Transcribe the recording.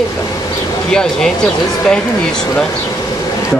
Que a gente às vezes perde nisso, né?